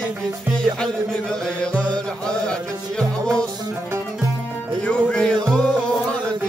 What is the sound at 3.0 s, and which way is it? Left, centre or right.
Music, centre.